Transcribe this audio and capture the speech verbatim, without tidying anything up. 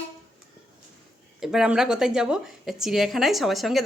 এবার আমরা কোথায় যাব? চিড়িয়াখানায় সবার সঙ্গে।